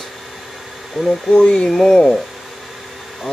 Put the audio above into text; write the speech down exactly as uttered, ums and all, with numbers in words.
この鯉も。